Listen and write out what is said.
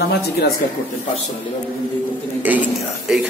নামাজ জিকির আজকার করতেন পার্সোনালি বা বিভিন্ন করতেন। এই।